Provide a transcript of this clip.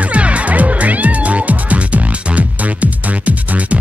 (no speech)